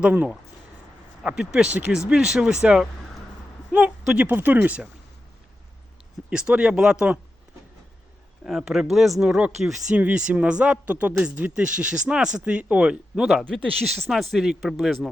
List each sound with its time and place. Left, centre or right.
0.0 s speech: right
4.3 s speech: right
6.3 s speech: centre
8.4 s speech: centre
9.9 s speech: centre
13.7 s speech: centre